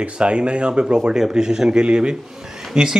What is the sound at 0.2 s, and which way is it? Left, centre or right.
Speech, right.